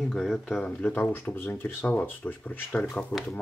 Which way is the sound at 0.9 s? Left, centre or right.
Left.